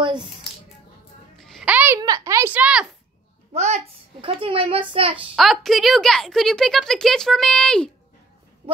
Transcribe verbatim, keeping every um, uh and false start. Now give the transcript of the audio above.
Was Hey, hey, Chef! What? I'm cutting my mustache. Uh, could you get? Could you pick up the kids for me?